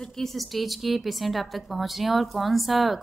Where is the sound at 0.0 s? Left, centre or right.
Centre.